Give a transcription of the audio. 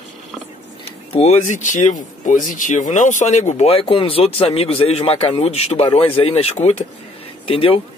Positivo, positivo. Não só Nego Boy, como os outros amigos aí, os macanudos, tubarões aí na escuta, entendeu?